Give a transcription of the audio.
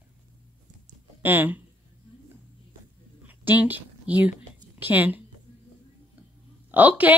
And think you can. Okay.